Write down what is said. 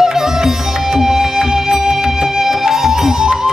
(no speech)